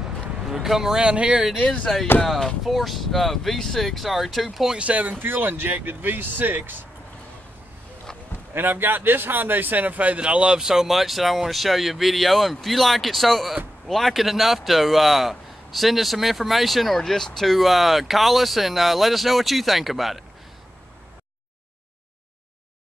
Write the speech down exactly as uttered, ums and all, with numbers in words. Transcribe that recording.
As we come around here, it is a uh, four, uh, V six, sorry, two point seven fuel injected V six. And I've got this Hyundai Santa Fe that I love so much that I want to show you a video. And if you like it so uh, like it enough to uh, send us some information or just to uh, call us and uh, let us know what you think about it.